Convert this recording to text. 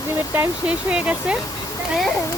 Time শেষ হয়ে গেছে।